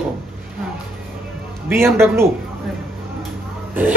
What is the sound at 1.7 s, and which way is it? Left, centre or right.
Speech, centre.